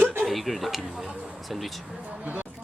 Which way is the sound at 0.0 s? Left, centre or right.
Right.